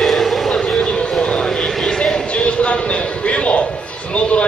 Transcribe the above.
捜査12のコーナーに2013年冬もスノトラ。